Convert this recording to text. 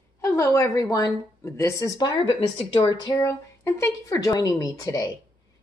Hello, everyone. This is Barb at Mystic Door Tarot, and thank you for joining me today.